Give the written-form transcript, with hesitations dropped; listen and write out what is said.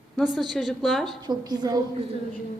Nasıl çocuklar? Çok güzel. Çok güzel hocam.